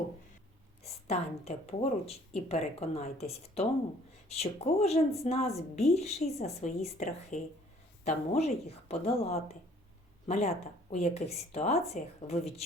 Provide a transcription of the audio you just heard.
Станьте поруч і переконайтесь в тому, що кожен з нас більший за свої страхи та може їх подолати. Малята, у яких ситуаціях ви відчуваєте